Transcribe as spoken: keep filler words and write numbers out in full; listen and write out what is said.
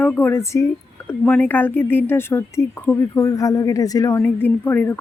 করেছি। মানে কালকের দিনটা সত্যি খুবই খুবই ভালো কেটেছিল। অনেক দিন পর এরকম।